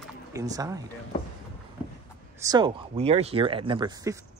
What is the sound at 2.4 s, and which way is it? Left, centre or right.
Speech, centre.